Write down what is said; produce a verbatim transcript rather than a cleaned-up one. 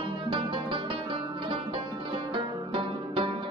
(no speech)